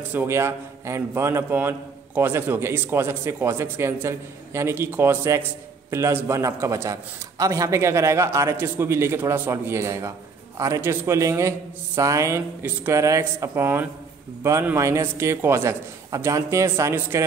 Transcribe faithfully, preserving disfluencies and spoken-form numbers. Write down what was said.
हो गया and one upon cos x हो गया। इस कॉस एक्स से cos x cancel, यानी कि cos x plus one आपका बचा। अब यहाँ पे क्या कराएगा, R H S को भी लेके थोड़ा सॉल्व किया जाएगा। R H S को लेंगे sine square x upon one minus के कॉस एक्स। अब जानते हैं साइन स्क्वायर।